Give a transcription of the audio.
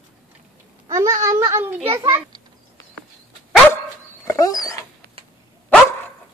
I'm just have.